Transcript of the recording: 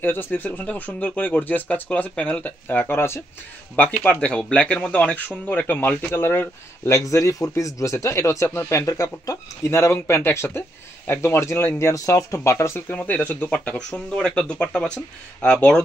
এটা হচ্ছে স্লিভসের পোর্শনটা খুব সুন্দর করে গর্জিয়াস কাজ করা আছে, প্যানেল করা আছে। বাকি পার্ট দেখাবো। ব্ল্যাকের মধ্যে অনেক সুন্দর একটা মাল্টি কালারের luxury 4 piece dress এটা। এটা হচ্ছে আপনার প্যান্টের কাপড়টা, ইনার এবং প্যান্ট একসাথে, একদম original Indian soft butter সিল্কের মধ্যে। এটা হচ্ছে দুপাট্টা, খুব সুন্দর একটা দুপাট্টা পাচ্ছেন, বড়।